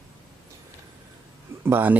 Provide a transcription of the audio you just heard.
បាទ។